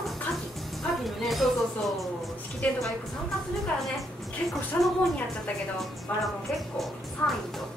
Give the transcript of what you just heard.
牡蠣のね、そうそうそう、式典とかよく参加するからね。結構下の方にやっちゃったけど、バラも結構3位と。